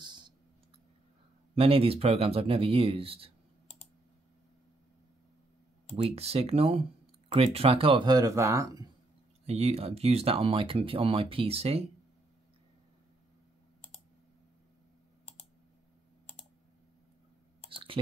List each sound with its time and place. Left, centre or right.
0.0 s clicking: centre
1.5 s speech: right
6.1 s speech: right
9.5 s speech: right
17.6 s clicking: right